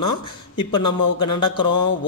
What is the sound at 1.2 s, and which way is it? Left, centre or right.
Speech, centre.